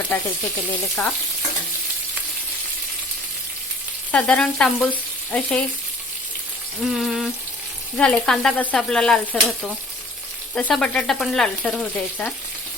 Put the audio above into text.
बटाट्याचे केलेले काप साधारण तांबूस असे झाले. कांदा कसा आपला लालसर होतो तसा बटाटा पण लालसर होऊ द्यायचा.